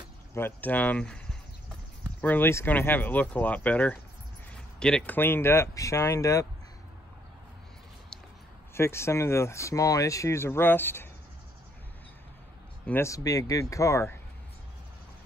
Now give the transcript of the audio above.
But we're at least going to have it look a lot better. Get it cleaned up, shined up, fix some of the small issues of rust, and this will be a good car.